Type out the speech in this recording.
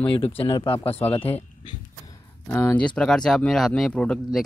YouTube channel पर आपका स्वागत है। जिस प्रकार से आप मेरे हाथ में ये प्रोडक्ट देख।